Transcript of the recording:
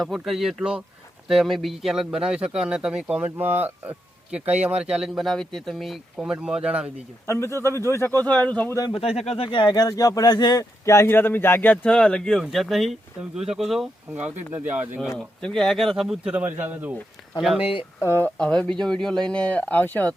Support કરજો એટલો તો અમે બીજી ચેલેન્જ બનાવી શકો અને તમે કોમેન્ટમાં કે કઈ અમારે ચેલેન્જ બનાવી તે તમે કોમેન્ટમાં જણાવી દેજો. અને મિત્રો, તમે જોઈ શકો છો, એનું સબૂત અમે બતાવી શકો છો કે આગળ કેવા પડ્યા છે કે આ હીરા તમે જાગ્યા જ છે, લગી ઊંઘ્યા જ નહીં. તમે જોઈ શકો છો. ઊંઘ આવતી જ નથી આવા જંગલમાં. કેમ કે આગળ સબૂત છે તમારી સામે, જુઓ. અને અમે હવે બીજો વિડીયો લઈને આવશે.